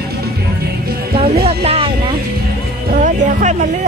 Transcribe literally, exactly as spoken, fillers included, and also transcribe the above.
เราเลือกได้นะ เออ เดี๋ยวค่อยมาเลือก